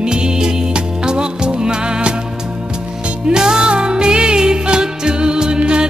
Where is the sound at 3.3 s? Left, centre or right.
Centre.